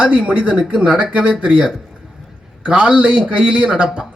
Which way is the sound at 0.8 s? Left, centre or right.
Right.